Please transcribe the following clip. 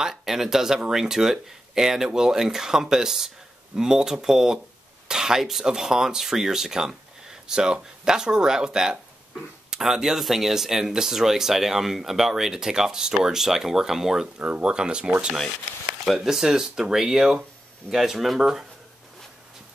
And it does have a ring to it, and it will encompass multiple types of haunts for years to come. So that's where we're at with that. The other thing is, and this is really exciting, I'm about ready to take off to storage so I can work on more, or work on this more tonight. But this is the radio. You guys remember?